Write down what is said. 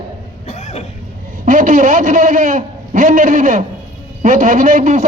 ಇವತ್ತು ಈ ರಾಜ್ಯದೊಳಗೆ ಏನ್ ನಡೆದಿದೆ? ಇವತ್ತು 15 ದಿವಸ.